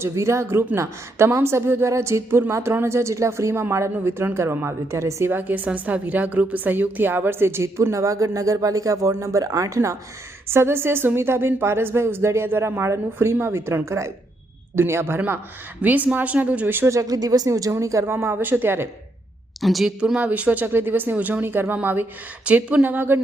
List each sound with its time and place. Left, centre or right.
0.0 s a woman's voice: right
5.3 s a woman's voice: right
10.5 s a woman's voice: right
15.8 s speech: right
16.9 s speech: right
18.0 s speech: right
19.6 s a woman's voice: centre
20.1 s speech: right
22.4 s speech: right